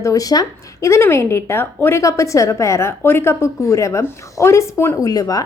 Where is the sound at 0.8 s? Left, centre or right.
Left.